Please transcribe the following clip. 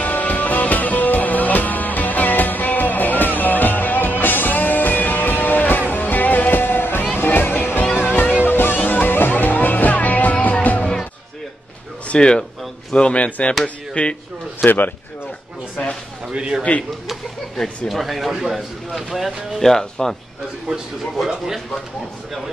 See ya, little man Sampras. Pete. See you, buddy. Little Samp. Have a good year, Pete. Great to see you, man. Hanging out with you guys. You want to play out there? Yeah, it was fun. Yeah.